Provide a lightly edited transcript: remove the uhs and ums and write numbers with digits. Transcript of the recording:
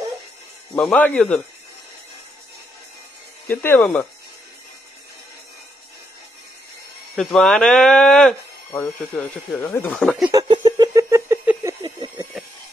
मम्मा आ गई उधर। कितने है मम्मा? हितवान आ जाओ, छेती आ जाओ, छेती आ जाओ। हितवान आ गया।